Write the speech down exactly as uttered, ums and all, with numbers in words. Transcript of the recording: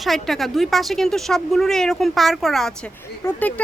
ষাট টাকা। দুই পাশে কিন্তু সবগুলোরই এরকম পার করা আছে প্রত্যেকটা।